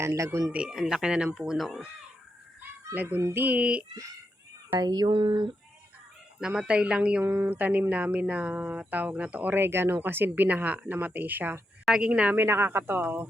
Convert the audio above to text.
Yan, lagundi. Ang laki na ng puno. Lagundi. Ay, yung namatay lang yung tanim namin na tawag na to, oregano, kasi binaha, namatay siya. Saging namin nakakatawa, oh.